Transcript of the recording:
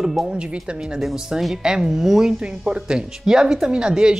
Bom de vitamina D no sangue é muito importante. E a vitamina D a